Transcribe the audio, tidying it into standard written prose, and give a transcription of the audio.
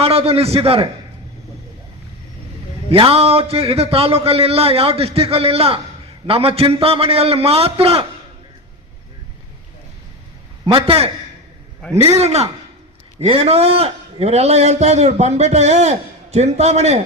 ಮಾಡೋದು ನಿಲ್ಲಿಸಿದ್ದಾರೆ. ಯಾವ ಇದು ತಾಲೂಕಲ್ಲಿ ಇಲ್ಲ, ಯಾವ ಡಿಸ್ಟಿಕಲ್ಲಿ ಇಲ್ಲ, ನಮ್ಮ ಚಿಂತಾಮಣಿಯಲ್ಲಿ ಮಾತ್ರ. ಮತ್ತೆ ನೀರನ್ನ ಏನೋ ಇವರೆಲ್ಲ ಹೇಳ್ತಾ ಇದ್ರು, ಇವ್ರು ಬಂದ್ಬಿಟ್ರೆ ಚಿಂತಾಮಣಿ.